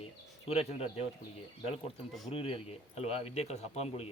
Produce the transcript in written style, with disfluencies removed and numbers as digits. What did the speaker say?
ಸೂರ್ಯಚಂದ್ರ ದೇವತೆಗಳಿಗೆ, ಬೆಳಕು ಕೊಡ್ತಂಥ ಗುರು ಹಿರಿಯರಿಗೆ ಅಲ್ವಾ, ವಿದ್ಯೆ ಕಲಿಸೋ ಅಪ್ಪ ಅಮ್ಮಗಳಿಗೆ.